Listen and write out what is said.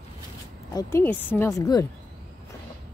I think it smells good.